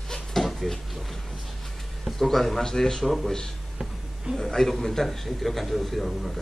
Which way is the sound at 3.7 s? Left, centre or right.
Centre.